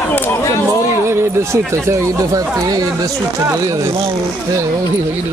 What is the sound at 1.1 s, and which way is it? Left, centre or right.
Speech, right.